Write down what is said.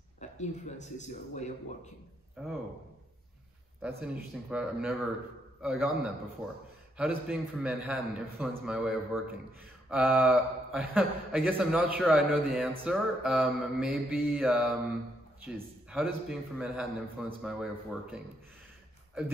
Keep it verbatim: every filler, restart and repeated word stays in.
uh, influences your way of working? Oh, that's an interesting question. I've never uh, gotten that before. How does being from Manhattan influence my way of working? Uh, I, I guess I'm not sure I know the answer. Um, maybe, um, geez, how does being from Manhattan influence my way of working?